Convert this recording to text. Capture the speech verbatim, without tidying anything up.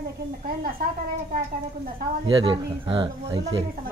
लेकिन कहीं नशा करे क्या करे, कोई नशा वाले। ये देखा, हाँ, ऐसे।